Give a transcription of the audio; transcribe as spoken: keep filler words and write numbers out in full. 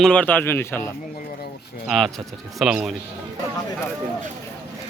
মঙ্গলবার তো আসবেন ইনশাল্লাহ। মঙ্গলবার অবশ্যই। আচ্ছা আচ্ছা, ঠিক। আসসালামু আলাইকুম।